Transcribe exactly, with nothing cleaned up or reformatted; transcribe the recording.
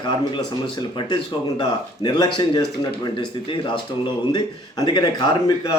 కార్మికుల సమస్యలు పట్టించుకోకుండా నిర్లక్ష్యం చేస్తున్నటువంటి స్థితి రాష్ట్రంలో ఉంది. అందుకనే కార్మిక.